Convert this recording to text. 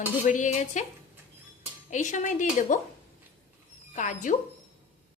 গন্ধ বেরিয়ে গেছে। এই সময় দিয়ে দেবো কাজু।